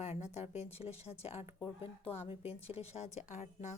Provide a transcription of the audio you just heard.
পারে না, তার পেন্সিলের সাহায্যে আর্ট করবেন। তো আমি পেন্সিলের সাহায্যে আর্ট না।